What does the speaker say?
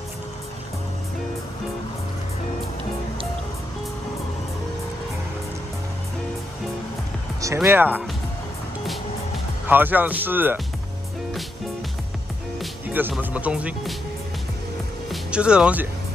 前面啊，好像是一个什么什么中心，就这个东西。